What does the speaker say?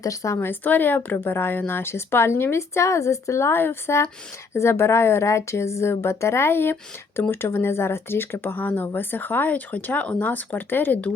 Та ж сама історія, прибираю наші спальні місця, застилаю все, забираю речі з батареї, тому що вони зараз трішки погано висихають, хоча у нас в квартирі дуже